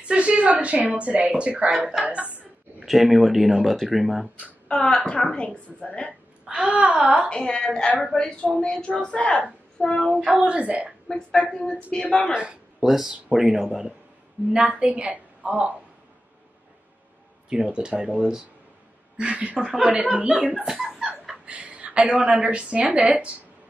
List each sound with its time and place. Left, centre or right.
0.1 s speech: centre
2.8 s speech: centre
4.6 s a woman's voice: centre
6.4 s a woman's voice: centre
7.2 s a woman's voice: centre
10.1 s a woman's voice: centre
11.1 s a woman's voice: centre
12.3 s a man's voice: centre
14.5 s a woman's voice: centre
17.5 s a woman's voice: centre
20.6 s a sound: centre
21.5 s a woman's voice: centre